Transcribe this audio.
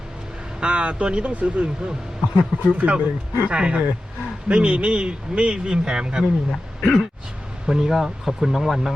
ตัวนี้ต้องซื้อฟิล์มเพิ่ม ซื้อฟิล์มเอง ใช่ครับ โอเค ไม่มีฟิล์มแถมครับ ไม่มีนะ วันนี้ก็ขอบคุณน้องวันมาก